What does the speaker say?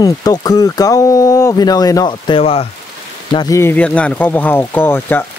ຕົກຄືເກົ່າພີ່ນ້ອງເອີຍເນາະ ແຕ່ວ່າໜ້າທີ່ວຽກງານຂອງພວກເຮົາກໍຈະ